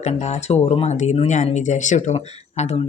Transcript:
ആ ചോറ് മതിയെന്ന് ഞാൻ വിചാരിച്ചു കേട്ടോ. അതുകൊണ്ട്.